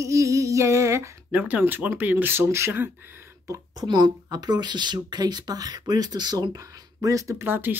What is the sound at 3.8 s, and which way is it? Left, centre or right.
Speech, right.